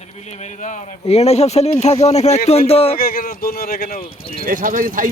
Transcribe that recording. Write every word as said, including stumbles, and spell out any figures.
এখানে সব সেলবিল থাকে অনেক রাত পর্যন্ত।